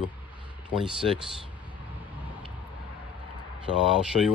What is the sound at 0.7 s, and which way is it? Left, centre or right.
Speech, centre.